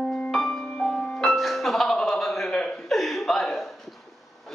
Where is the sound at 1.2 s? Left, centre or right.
Centre.